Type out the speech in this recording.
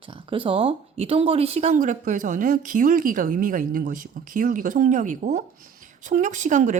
자, 그래서 이동거리 시간 그래프에서는 기울기가 의미가 있는 것이고, 기울기가 속력이고, 속력 시간 그래프.